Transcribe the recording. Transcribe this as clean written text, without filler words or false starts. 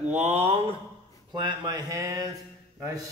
Long, plant my hands, nice.